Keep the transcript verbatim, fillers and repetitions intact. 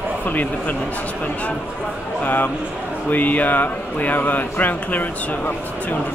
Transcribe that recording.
Fully independent suspension. Um, we, uh, we have a ground clearance of up to two hundred.